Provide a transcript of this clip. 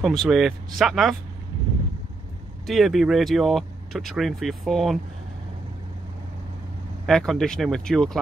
Comes with sat-nav, DAB radio, touchscreen for your phone, air conditioning with dual